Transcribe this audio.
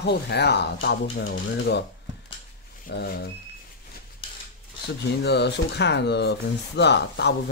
后台啊，大部分我们这个视频的收看的粉丝啊，大部分。